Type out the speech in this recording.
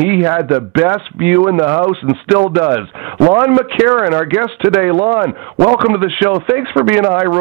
He had the best view in the house and still does. Lon McEachern, our guest today. Lon, welcome to the show. Thanks for being a High